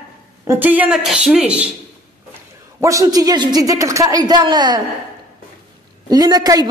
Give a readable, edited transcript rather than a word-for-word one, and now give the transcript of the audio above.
انتيا ما تحشميش. واش انتيا جبتي ديك القاعدة اللي ما.